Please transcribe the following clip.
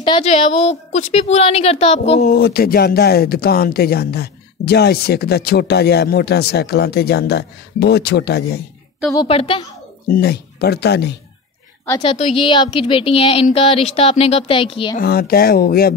बेटा जो है वो कुछ भी पूरा नहीं करता आपको? ਉਹ ਉੱਥੇ ਜਾਂਦਾ ਹੈ, ਦੁਕਾਨ ਤੇ ਜਾਂਦਾ ਹੈ, ਜਾਚ ਸਿੱਖਦਾ, ਛੋਟਾ ਜਿਹਾ ਹੈ, ਮੋਟਰਸਾਈਕਲਾਂ ਤੇ ਜਾਂਦਾ ਹੈ, ਬਹੁਤ ਛੋਟਾ ਜਿਹਾ ਹੀ। तो वो पढ़ता है? नहीं, पढ़ता नहीं। अच्छा, तो ये आपकी बेटी हैं, इनका रिश्ता आपने कब तय किया है? हाँ, तय हो गया।